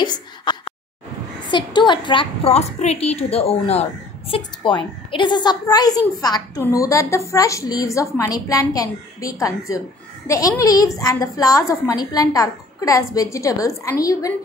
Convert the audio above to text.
Said to attract prosperity to the owner. Sixth point. It is a surprising fact to know that the fresh leaves of money plant can be consumed. The young leaves and the flowers of money plant are cooked as vegetables and even